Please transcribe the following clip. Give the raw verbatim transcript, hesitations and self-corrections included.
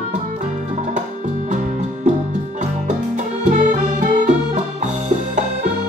(no speech)